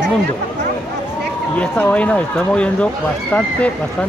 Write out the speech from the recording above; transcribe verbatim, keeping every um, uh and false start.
Mundo. Y esta vaina se está moviendo bastante, bastante.